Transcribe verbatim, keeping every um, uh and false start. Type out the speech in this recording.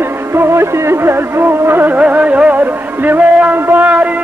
توشی زلفو یار. لیوان باری.